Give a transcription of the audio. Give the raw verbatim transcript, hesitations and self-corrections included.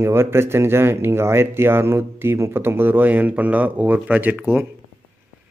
நீங்கள் word press தெரிஞ்சால் நீங்கள் ஆயிரத்தி அறநூற்றி முப்பத்தொம்பது ரூபா ஏர்ன் பண்ணலாம் ஒவ்வொரு ப்ராஜெக்ட்க்கும்.